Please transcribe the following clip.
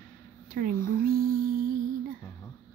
Turning green. Uh-huh.